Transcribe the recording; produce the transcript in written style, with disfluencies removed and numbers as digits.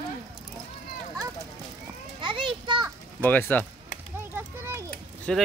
나도 있어. 뭐가 있어? 나 이거 쓰레기. 쓰레기.